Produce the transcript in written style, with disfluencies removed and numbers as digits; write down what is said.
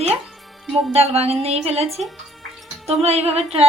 দিয়ে মুগ ডাল বানিয়ে ফেলেছি। তোমরা এইভাবে ট্রাই।